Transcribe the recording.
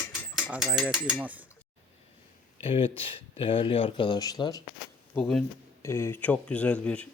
Ha gayret Yılmaz. Evet değerli arkadaşlar, bugün çok güzel bir